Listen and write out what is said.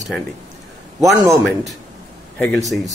Understanding. One moment, Hegel says.